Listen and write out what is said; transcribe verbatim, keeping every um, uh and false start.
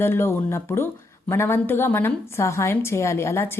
లో ఉన్నప్పుడు మన వంతుగా మనం సహాయం చేయాలి. అలా.